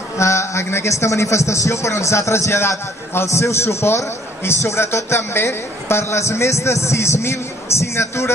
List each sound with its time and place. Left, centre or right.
0.2 s a man's voice: left